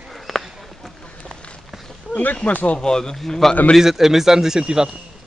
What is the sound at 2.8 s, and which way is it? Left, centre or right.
Speech, left.